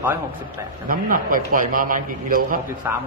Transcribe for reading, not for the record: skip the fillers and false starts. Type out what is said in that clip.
168 น้ำหนักปล่อยๆมาประมาณกี่กิโลครับ 63